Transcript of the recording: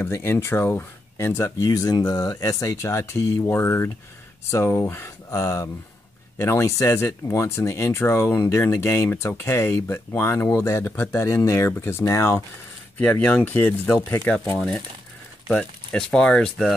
Of the intro ends up using the SHIT word, so it only says it once in the intro, and during the game it's okay, but why in the world they had to put that in there? Because now if you have young kids, they'll pick up on it. But as far as the